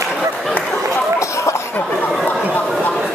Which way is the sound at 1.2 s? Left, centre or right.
Left.